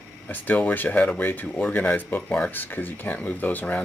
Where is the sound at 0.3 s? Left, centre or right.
Left.